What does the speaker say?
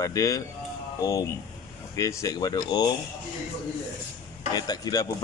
Kepada ohm. Okey, set kepada ohm. Okey, tak kira apa.